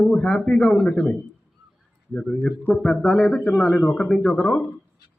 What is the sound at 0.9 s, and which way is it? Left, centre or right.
Speech, left.